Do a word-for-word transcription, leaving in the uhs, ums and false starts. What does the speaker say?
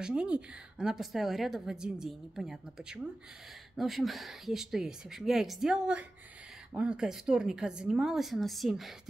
Упражнений она поставила рядом в один день. Непонятно почему. Но, в общем, есть что есть. В общем, я их сделала. Можно сказать, вторник отзанималась. У нас семь.